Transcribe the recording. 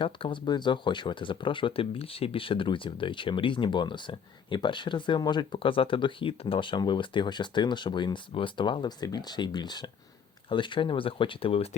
Спочатку вас будуть заохочувати, запрошувати більше і більше друзів, даючи їм різні бонуси. І перші рази можуть показати дохід, давши вам вивести його частину, щоб ви інвестували все більше і більше. Але щойно ви захочете вивести